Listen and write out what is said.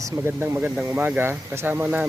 Magandang magandang umaga. Kasama namin.